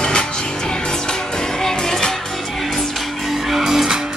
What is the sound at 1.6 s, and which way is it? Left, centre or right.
Music, centre.